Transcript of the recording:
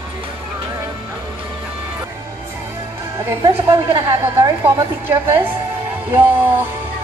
Okay, first of all, we're gonna have a very formal picture first. Your